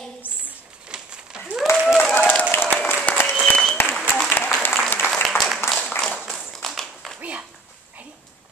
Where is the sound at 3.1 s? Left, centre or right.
Left.